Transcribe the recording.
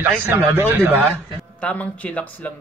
Ay, saan ba? Doon, di ba? Tamang chillax lang.